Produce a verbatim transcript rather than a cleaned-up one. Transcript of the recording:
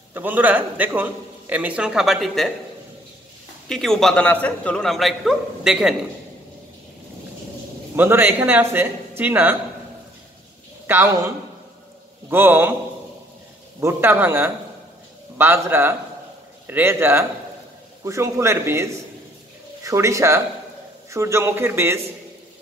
তো বন্ধুরা দেখুন, এই মিশ্রণ খাবারটিতে কি কি উপাদান আছে, চলুন আমরা একটু দেখে নিই। বন্ধুরা এখানে আছে চীনা, কাউন, গম, ভুট্টা ভাঙা, বাজরা, রেজা, কুসুম ফুলের বীজ, সরিষা, সূর্যমুখীর বীজ।